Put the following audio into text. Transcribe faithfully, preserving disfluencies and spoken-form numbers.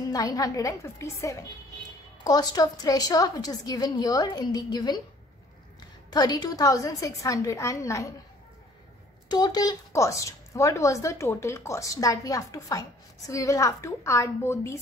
nine hundred fifty-seven. Cost of thresher, which is given here in the given, thirty-two thousand six hundred nine. Total cost. What was the total cost that we have to find? So we will have to add both these.